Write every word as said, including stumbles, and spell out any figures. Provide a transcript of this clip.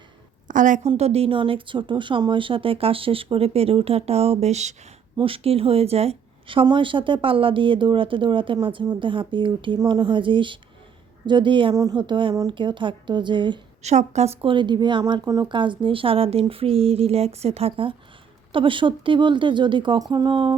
আর এখন তো দিন অনেক ছোট, সময়ের সাথে কাজ শেষ করে পেরে ওঠাটাও বেশ মুশকিল হয়ে যায়। সময়ের সাথে পাল্লা দিয়ে দৌড়াতে দৌড়াতে মাঝে মধ্যে হাঁপিয়ে উঠি, মনে হয় যে ইস, যদি এমন হতো, এমন কেউ থাকতো যে সব কাজ করে দিবে, আমার কোনো কাজ নেই, সারাদিন ফ্রি রিল্যাক্সে থাকা। তবে সত্যি বলতে যদি কখনো